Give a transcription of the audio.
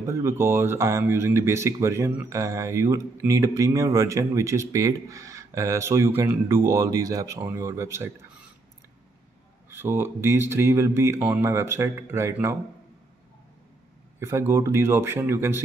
Because I am using the basic version. You need a premium version which is paid, so you can do all these apps on your website. So these three will be on my website right now. If I go to these options, you can see.